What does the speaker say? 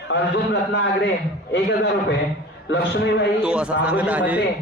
अर्जुन रत्ना आगरे 1000 रुपये. लक्ष्मीबाई तो असा सांगत आहे.